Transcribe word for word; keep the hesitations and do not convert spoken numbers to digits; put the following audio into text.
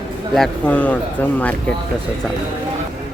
प्लॅटफॉर्मवरचं market कसं चालू आहे.